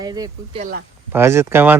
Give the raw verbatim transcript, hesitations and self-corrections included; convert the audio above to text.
રે કુટેલા. ભાજી તો કઈ વાંધો.